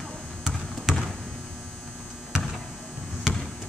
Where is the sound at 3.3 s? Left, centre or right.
Centre.